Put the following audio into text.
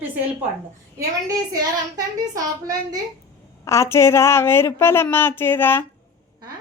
వెళ్ళిపోండి. ఏమండి, చీర ఎంత అండి షాపులో అండి? ఆ చీర 1000 రూపాయలమ్మా ఆ చీర.